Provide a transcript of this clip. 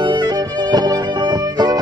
(no speech)